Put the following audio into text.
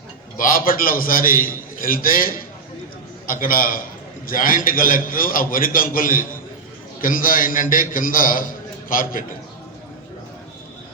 బాపట్ల ఒకసారి వెళ్తే అక్కడ జాయింట్ కలెక్టర్ ఆ వరి కంకుల్ని కింద ఏంటంటే కింద కార్పెట్.